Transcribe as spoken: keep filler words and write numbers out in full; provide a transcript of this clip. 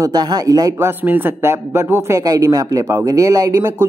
होता है। हाँ, इलाइट पास मिल सकता है, बट वो फेक आईडी में आप ले पाओगे, रियल आईडी में कुछ।